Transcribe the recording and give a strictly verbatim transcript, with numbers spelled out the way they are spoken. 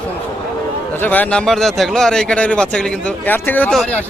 আচ্ছা, ভাইয়ের নাম্বার দেওয়া থাকলো। আর এই ক্যাটাগরির বাচ্চাগুলি কিন্তু এর থেকে তো।